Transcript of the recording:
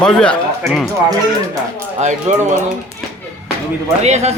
భవ్య.